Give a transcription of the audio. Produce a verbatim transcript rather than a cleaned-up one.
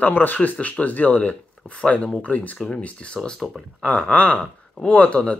Там рашисты что сделали в файному украинском місті Севастополь? Ага, вот он.